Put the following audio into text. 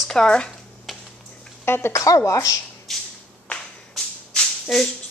Car at the car wash. There's